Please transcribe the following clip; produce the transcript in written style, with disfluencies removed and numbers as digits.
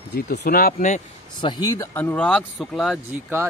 जी, तो सुना आपने शहीद अनुराग शुक्ला जी का।